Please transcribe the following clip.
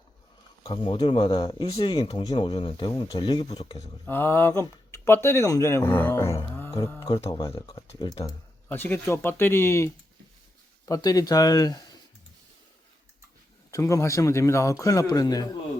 각 모듈마다 일시적인 통신 오류는 대부분 전력이 부족해서 그래요. 아, 그럼 배터리가 문제네군요. 예. 그렇다고 봐야 될 것 같아요. 일단. 아시겠죠? 배터리 잘 점검하시면 됩니다. 아, 큰일 날 뻔했네.